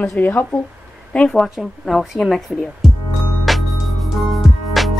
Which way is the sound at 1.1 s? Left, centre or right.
Centre.